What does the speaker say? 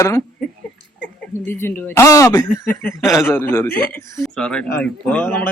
ആ, sorry sorry sorry. ഇപ്പൊ നമ്മുടെ.